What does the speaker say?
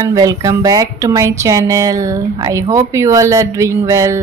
Welcome back to my channel. I hope you all are doing well.